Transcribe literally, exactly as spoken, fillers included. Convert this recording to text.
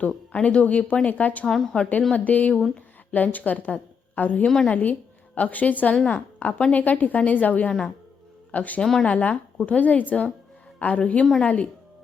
आणि दोघे पण एका छान हॉटेलमध्ये येऊन लंच करतात. आरोही म्हणाली, अक्षय चल ना, आपण एका ठिकाणी जाऊया ना. अक्षय म्हणाला, कुठं जायचं? आरोही म्हणाली.